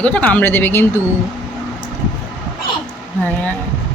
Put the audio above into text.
কামড়ে দেবে কিন্তু। হ্যাঁ।